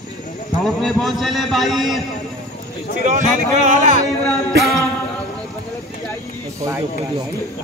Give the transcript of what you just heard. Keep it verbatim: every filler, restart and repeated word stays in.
ଦଳକୁ ନେଇ ପହଞ୍ଚେଇଲେ ବାଇଶ ଇମରାନ ଖାନ।